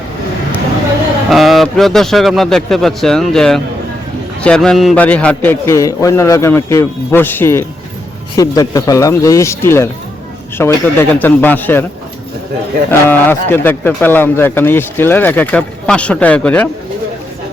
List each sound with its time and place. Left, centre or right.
1.3 s a man's voice: centre
13.1 s speech: centre